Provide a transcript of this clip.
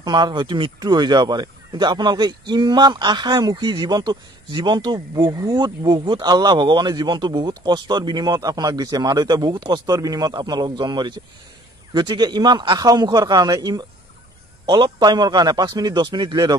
আপোনাৰ হয়তো মৃত্যু হৈ যাব পাৰে। কিন্তু আপোনালোকে ইমান আশামুখী জীৱনটো বহুত বহুত আল্লাহ ভগৱানে জীৱনটো বহুত কষ্টৰ বিনিময়ত আপোনাক দিছে, মা দেউতাই বহুত কষ্টৰ বিনিময়ত আপোনালোকক জন্ম দিছে। গতিকে ইমান আশামুখৰ কাৰণে অলপ টাইমৰ কাৰণে 5 minute 10 minute late হ'ব।